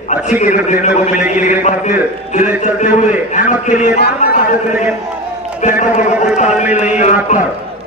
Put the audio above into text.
अच्छी क्रिकेट देखने को मिलेगी। लेकिन एक बार फिर जुनैद चलते हुए अहमद के लिए मारना चाहते थे, लेकिन बैटर का कोई तालमेल नहीं यहाँ पर।